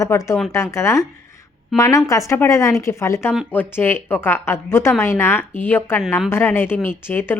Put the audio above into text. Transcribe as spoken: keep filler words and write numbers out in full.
బాధపడుతూ ఉంటాం కదా. మనం కష్టపడేదానికి ఫలితం వచ్చే ఒక అద్భుతమైన ఈ యొక్క నంబర్ అనేది మీ చేతుల్లో.